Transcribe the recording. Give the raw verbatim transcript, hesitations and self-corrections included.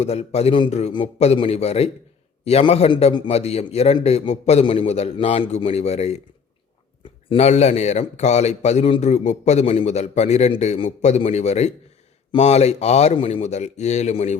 முதல் பதினொன்று முப்பது மணி வரை. யமகண்டம் மதியம் இரண்டு முப்பது மணி முதல் நான்கு மணி வரை. நல்ல நேரம் காலை பதினொன்று முப்பது மணி முதல் பனிரெண்டு முப்பது மணி வரை, மாலை ஆறு மணி முதல் ஏழு மணி.